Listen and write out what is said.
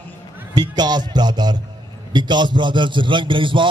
विकास brothers रंग बिरंगी।